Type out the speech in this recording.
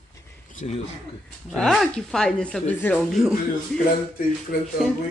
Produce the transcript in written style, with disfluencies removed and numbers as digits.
Przyniósł A, jaki fajny sobie zrobił. Przyniósł wkręty i wkrętowy.